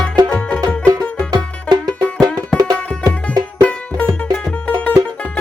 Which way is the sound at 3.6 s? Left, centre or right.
Centre.